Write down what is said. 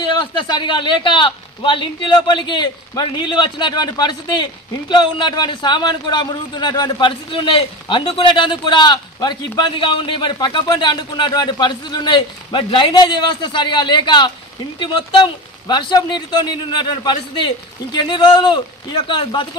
వ్యవస్థ సరిగా లేక వాళ్ళ ఇంటి లోపలికి మరి నీళ్లు వచ్చినటువంటి పరిస్థితి, ఇంట్లో ఉన్నటువంటి సామాను కూడా మునుగుతున్నటువంటి పరిస్థితులు ఉన్నాయి. అండుకునేటందుకు కూడా వారికి ఇబ్బందిగా ఉండి మరి పక్క పొంటి అండుకున్నటువంటి పరిస్థితులు ఉన్నాయి. మరి డ్రైనేజ్ వ్యవస్థ సరిగా లేక ఇంటి మొత్తం వర్షం నీటితో నిండున్నటువంటి పరిస్థితి. ఇంకెన్ని రోజులు ఈ యొక్క బతుకు.